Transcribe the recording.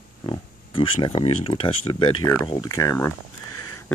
Little gooseneck I'm using to attach to the bed here to hold the camera.